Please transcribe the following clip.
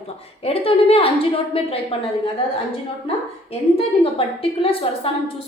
எடுத்தோடனே 5 நோட்டுமே ட்ரை பண்ணாதீங்க. அதாவது 5 நோட்னா எந்த நீங்கள் பர்டிகுலர் ஸ்வரஸ்தானம் சூஸ்.